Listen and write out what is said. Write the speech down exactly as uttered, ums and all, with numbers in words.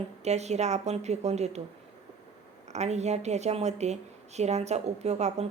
त्या शिरा आपण फेकून देतो आणि ह्या ठेच्यामध्ये शिरांचा उपयोग आपण.